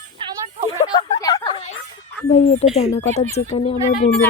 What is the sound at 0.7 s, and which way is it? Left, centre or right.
A woman's voice, centre.